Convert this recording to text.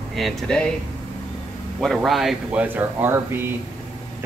And today, what arrived was our RV.